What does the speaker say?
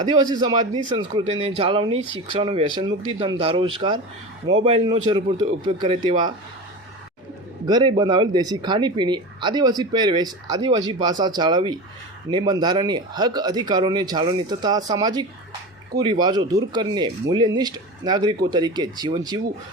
આદિવાસી સમાજની સંસ્કૃતિને જાળવણી, શિક્ષણ, વ્યસન મુક્તિ, ધંધા રોજગાર, મોબાઈલનો જરૂર પૂરતો ઉપયોગ કરે તેવા ઘરે બનાવેલ દેશી ખાણીપીણી, આદિવાસી પહેરવેશ, આદિવાસી ભાષા જાળવવી ને બંધારણીય હક અધિકારોને જાળવણી તથા સામાજિક કુરિવાજો દૂર કરીને મૂલ્યનિષ્ઠ નાગરિકો તરીકે જીવન જીવવું.